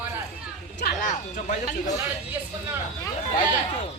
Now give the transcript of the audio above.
চালাও।